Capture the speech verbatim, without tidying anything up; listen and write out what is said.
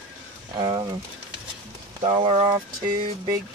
Um, dollar off two big.